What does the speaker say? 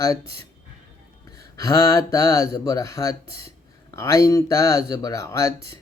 আত, হা তা জবর হাত, আইন তা জবর আত।